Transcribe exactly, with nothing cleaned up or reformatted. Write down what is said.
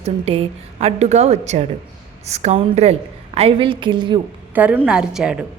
వస్తుంటే అడ్డుగా వచ్చాడు. Scoundrel! I will kill you Tarun అరిచాడు.